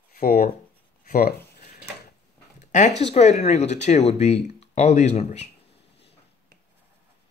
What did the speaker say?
4, 5. X is greater than or equal to 2 would be all these numbers.